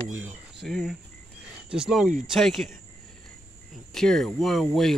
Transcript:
Wheel. See here? Just as long as you take it and carry it one way.